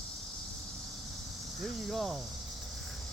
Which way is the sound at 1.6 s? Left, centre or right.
Centre.